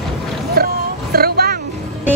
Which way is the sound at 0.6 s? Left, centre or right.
Right.